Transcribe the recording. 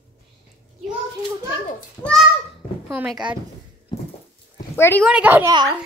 You tangled, tangled. Oh my god. Where do you want to go now?